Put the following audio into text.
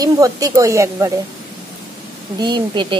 ডিম ভর্তি কই একবারে, ডিম পেটে।